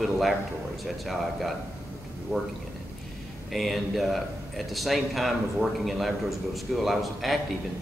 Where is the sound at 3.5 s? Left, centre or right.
Centre.